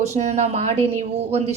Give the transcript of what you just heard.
ಯೋಚನೆನ ಮಾಡಿ ನೀವು ಒಂದಿಷ್ಟು.